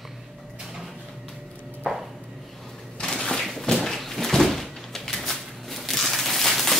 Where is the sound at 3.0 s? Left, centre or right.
Centre.